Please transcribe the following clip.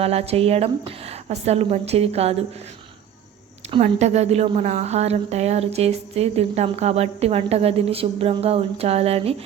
అలా చేయడం అస్సలు మంచిది కాదు. వంటగదిలో మన ఆహారం తయారు చేస్తే తింటాం కాబట్టి వంటగదిని శుభ్రంగా ఉంచాలని.